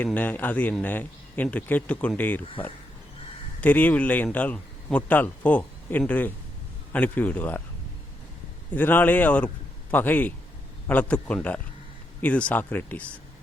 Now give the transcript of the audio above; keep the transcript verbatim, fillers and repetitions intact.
என்ன, அது என்ன என்று கேட்டுக்கொண்டே இருப்பார். தெரியவில்லை என்றால் முட்டாள் போ என்று அனுப்பிவிடுவார். இதனாலே அவர் பகை வளர்த்து கொண்டார். இது சாக்ரடீஸ்.